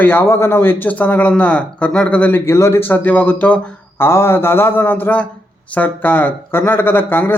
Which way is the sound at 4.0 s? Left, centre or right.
Left.